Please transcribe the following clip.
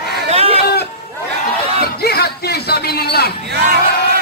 Siap untuk berjihad fi sabilillah.